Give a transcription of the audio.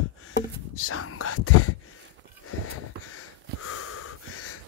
Sangatte.